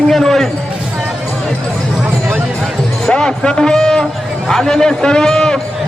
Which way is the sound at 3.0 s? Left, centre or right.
Centre.